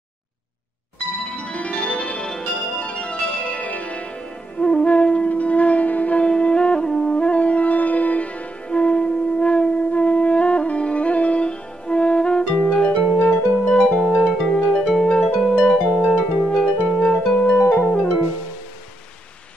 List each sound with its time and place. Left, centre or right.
1.1 s music: centre
2.2 s music: centre
2.7 s music: left
3.6 s music: left
4.6 s music: centre
4.8 s music: left
6.2 s music: left
7.2 s music: left
8.6 s music: left
15.2 s music: centre
15.6 s music: left
16.0 s music: left
16.5 s harp: left
17.6 s music: left